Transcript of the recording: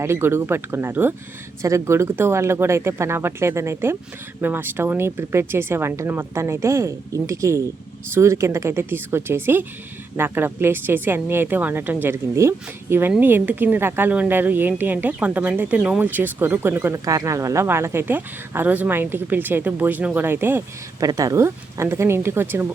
Daddy గొడుగు పట్టుకున్నారు. సరే గొడుగుతో వల్ల కూడా అయితే పని అవ్వట్లేదని అయితే మేము ఆ స్టవ్ని ప్రిపేర్ చేసే వంటను మొత్తాన్ని అయితే ఇంటికి సూర్యు కిందకైతే తీసుకొచ్చేసి అక్కడ ప్లేస్ చేసి అన్నీ అయితే వండటం జరిగింది. ఇవన్నీ ఎందుకు ఇన్ని రకాలు వండారు ఏంటి అంటే, కొంతమంది అయితే నోములు చేసుకోరు కొన్ని కొన్ని కారణాల వల్ల. వాళ్ళకైతే ఆ రోజు మా ఇంటికి పిలిచి అయితే భోజనం కూడా అయితే పెడతారు. అందుకని ఇంటికి వచ్చిన.